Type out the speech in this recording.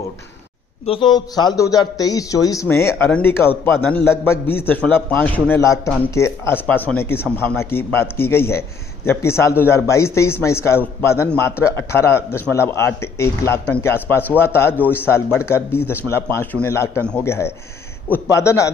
दोस्तों, साल 2023-24 में अरंडी का उत्पादन लगभग 20.50 लाख टन के आसपास होने की संभावना की बात की गई है, जबकि साल 2022-23 में इसका उत्पादन मात्र 18.81 लाख टन के आसपास हुआ था, जो इस साल बढ़कर 20.50 लाख टन हो गया है। उत्पादन।